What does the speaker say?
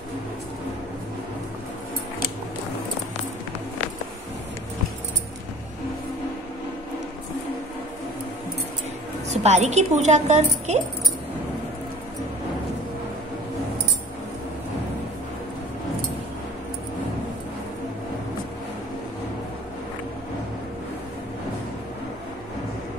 सुपारी की पूजा करके।